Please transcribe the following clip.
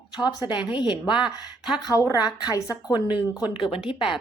ชอบแสดงให้เห็นว่าถ้าเขารักใครสักคนหนึ่งคนเกิดวันที่ 8